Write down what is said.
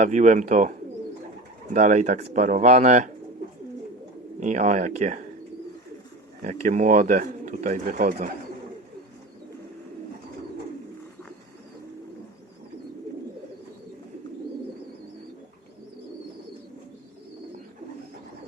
Zostawiłem to dalej tak sparowane. I o, jakie młode tutaj wychodzą.